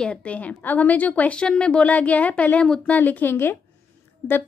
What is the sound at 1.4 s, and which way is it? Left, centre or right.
Speech, centre.